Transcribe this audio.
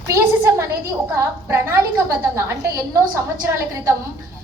PSSM అనేది ఒక ప్రణాళికబద్ధంగా, అంటే ఎన్నో సంవత్సరాల క్రితం.